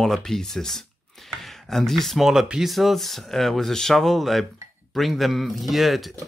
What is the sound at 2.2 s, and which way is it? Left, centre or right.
Speech, centre.